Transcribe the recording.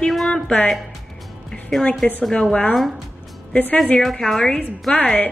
You want, but I feel like this will go well. This has 0 calories, but